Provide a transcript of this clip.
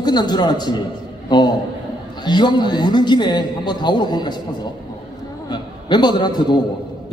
끝난 줄 알았지. 이왕 우는 김에 한번 다 울어볼까 싶어서. 멤버들한테도.